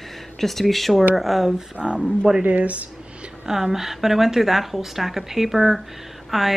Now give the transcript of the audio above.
just to be sure of what it is. But I went through that whole stack of paper. I